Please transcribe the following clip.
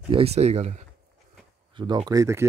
E é isso aí, galera. Ajudar o Cleito aqui.